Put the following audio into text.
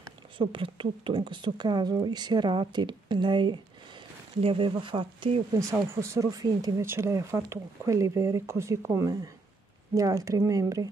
Soprattutto in questo caso i serati lei li aveva fatti, io pensavo fossero finti, invece lei ha fatto quelli veri, così come gli altri membri.